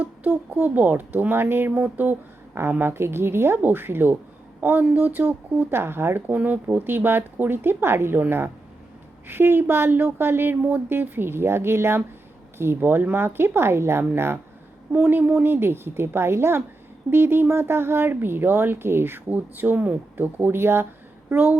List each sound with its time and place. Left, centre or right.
0.0 s a woman's voice: right